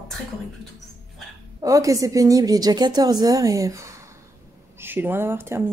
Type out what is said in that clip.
Très correct, je trouve. Voilà. Oh, que c'est pénible, il est déjà 14h et je suis loin d'avoir terminé.